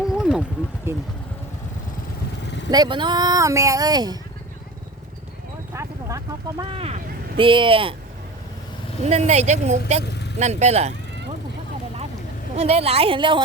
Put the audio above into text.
ยหมองผมกิน ได้บ่น้อแม่เอ้ย โอ้ยขาสนุกรักเขาก็มา เตี้ย นั่นได้จักหมุกจักนั่นไปล่ะ โอ้ยผมก็จะได้หลายผม มันได้หลายเห็นแล้ว